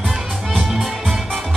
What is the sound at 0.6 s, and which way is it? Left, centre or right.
Music, centre.